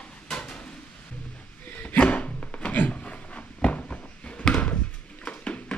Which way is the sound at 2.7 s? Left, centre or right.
Left.